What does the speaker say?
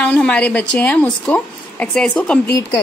हमारे बच्चे हैं, हम उसको एक्सरसाइज को कंप्लीट कर।